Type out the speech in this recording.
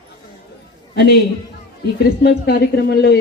అని ఈ క్రిస్మస్ కార్యక్రమంలో.